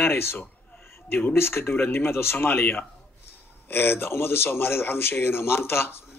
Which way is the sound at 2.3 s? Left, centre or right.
Left.